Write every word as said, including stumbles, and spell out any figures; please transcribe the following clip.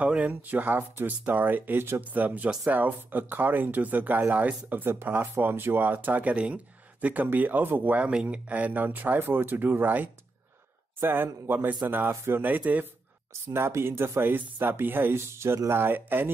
Component, you have to store each of them yourself according to the guidelines of the platform you are targeting. This can be overwhelming and non-trivial to do, right? Then, what makes an app feel native? Snappy interface that behaves just like any